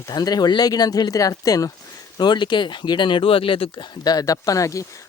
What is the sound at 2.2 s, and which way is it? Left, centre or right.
Speech, left.